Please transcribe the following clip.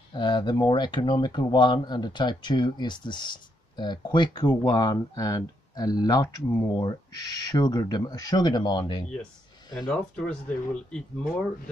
The more economical one, and the type 2 is the quicker one and a lot more sugar demanding. Yes, and afterwards they will eat more.